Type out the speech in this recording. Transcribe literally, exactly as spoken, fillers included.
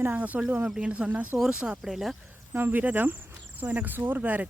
நாங்கள் சொல்லுவோம் அப்படின்னு சொன்னால் சோறு சாப்பிடல, நான் விரதம். ஸோ எனக்கு சோர்வாக இருக்குது.